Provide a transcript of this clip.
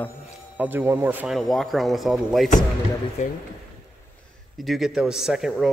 I'll do one more final walk around with all the lights on and everything. You do get those second row